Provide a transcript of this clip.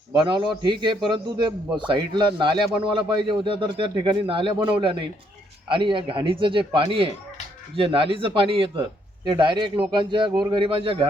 बनवलं ठीक आहे, परंतु ते साईडला नाल्या बनवायला पाहिजे होत्या, तर त्या ठिकाणी नाल्या बनवल्या नाही. आणि या घाणीचं जे पाणी आहे, जे नालीचं पाणी येतं, ते डायरेक्ट लोकांच्या, गोरगरिबांच्या घरात.